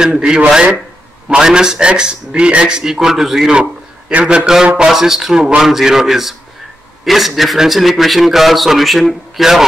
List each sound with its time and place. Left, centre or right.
0.0 s a man's voice: centre
4.1 s a man's voice: right
4.8 s a man's voice: centre